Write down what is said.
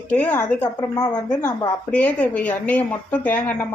அதுக்கப்புறமா வந்து நம்ம அப்படியே எண்ணெயை மட்டும் தேங்காய் எண்ணெய்.